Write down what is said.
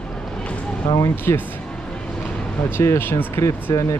Au închis. Aceeași inscripție.